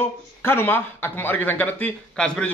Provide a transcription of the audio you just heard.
Kanuma akkuma argitan kanatti kaas bira.